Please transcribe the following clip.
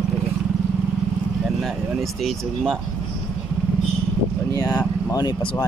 Kana mao ni stage ugma. Unya mao ni pasuhan.